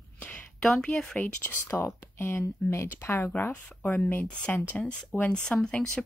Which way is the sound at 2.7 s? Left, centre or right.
Left.